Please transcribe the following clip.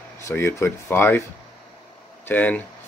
So you'd put 5, 10,